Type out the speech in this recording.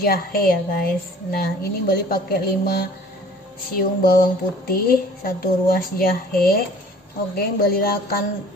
Jahe ya guys. Nah, ini Mbak Lili pakai 5 siung bawang putih, 1 ruas jahe. Oke, Mbak Lila akan